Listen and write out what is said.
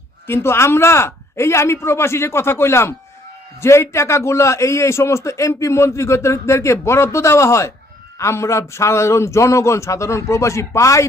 কিন্তু আমরা এই আমি প্রবাসী যে কথা কইলাম, যেই টাকাগুলা এই সমস্ত এমপি মন্ত্রীদেরকে বরাদ্দ দেওয়া হয়, আমরা সাধারণ জনগণ, সাধারণ প্রবাসী পাই।